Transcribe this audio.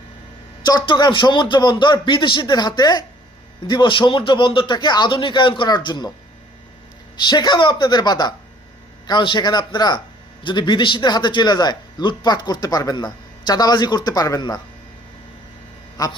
চট্টগ্রাম সমুদ্র বন্দর বিদেশিদের হাতে দিব, সমুদ্র বন্দরটাকে আধুনিকায়ন করার জন্য। সেখানেও আপনাদের বাধা, কারণ সেখানে আপনারা যদি বিদেশিদের হাতে চলে যায় লুটপাট করতে পারবেন না, চাঁদাবাজি করতে পারবেন না।